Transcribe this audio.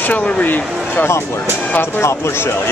Shell are we talking? Poplar. Poplar? It's a poplar shell.